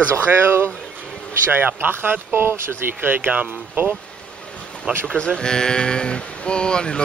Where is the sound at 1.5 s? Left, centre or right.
Right.